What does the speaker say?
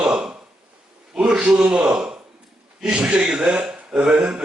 Olalım. Bunun şuurunda olalım. Hiçbir şekilde efendim.